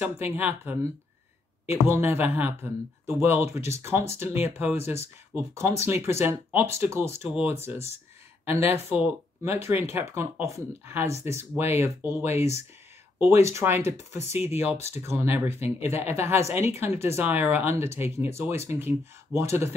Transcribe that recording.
Something happen, it will never happen. The world will just constantly oppose us, will constantly present obstacles towards us. And therefore, Mercury in Capricorn often has this way of always, always trying to foresee the obstacle and everything. If it ever has any kind of desire or undertaking, it's always thinking, what are the